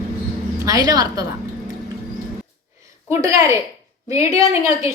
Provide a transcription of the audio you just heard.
അയില വറുത്തതാ. കൂട്ടുകാരെ, വീഡിയോ നിങ്ങൾക്ക്